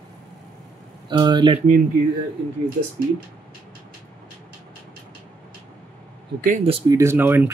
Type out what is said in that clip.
Let me increase the speed. Okay, the speed is now increased.